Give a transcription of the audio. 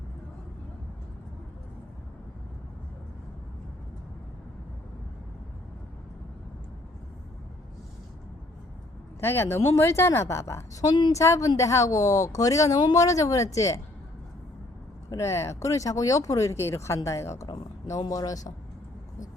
자기야, 너무 멀잖아, 봐봐. 손 잡은 데 하고 거리가 너무 멀어져 버렸지? 그래. 그래, 자꾸 옆으로 이렇게 이렇게 간다, 얘가 그러면. 너무 멀어서.